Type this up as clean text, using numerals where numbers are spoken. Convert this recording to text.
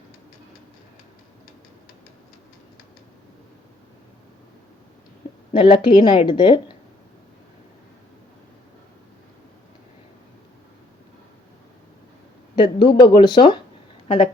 நல்லா க்ளீன் ஆகிடுது. இந்த தூப கொலுசும் அந்த